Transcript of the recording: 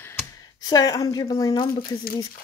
So I'm dribbling on because it is